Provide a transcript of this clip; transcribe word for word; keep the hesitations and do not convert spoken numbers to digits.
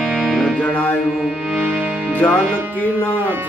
ન જણાયું જાનકીનાથ.